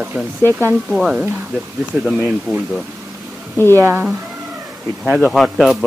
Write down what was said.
Second pool. This is the main pool though. Yeah. It has a hot tub.